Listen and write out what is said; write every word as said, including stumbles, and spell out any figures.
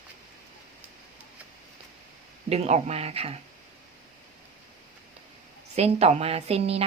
ดึงออกมาค่ะ เส้นต่อมาเส้นนี้นะ